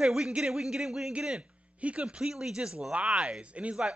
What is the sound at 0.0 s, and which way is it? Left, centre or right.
A man's voice, centre.